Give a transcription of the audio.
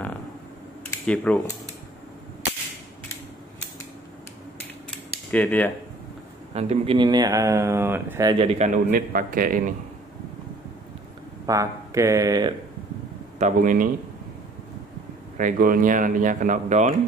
J Pro. Oke dia. Nanti mungkin ini saya jadikan unit pakai ini, pakai tabung ini. Regolnya nantinya ke knockdown.